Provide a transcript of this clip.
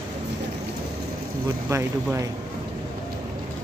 Goodbye Dubai.